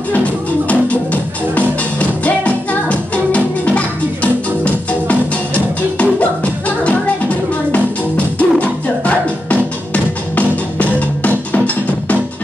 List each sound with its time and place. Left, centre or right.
0.7 s music: left